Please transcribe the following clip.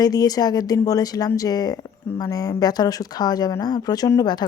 দিয়েছে, আগের দিন বলেছিলাম যে মানে ব্যথার ওষুধ খাওয়া যাবে না, প্রচণ্ড ব্যথা।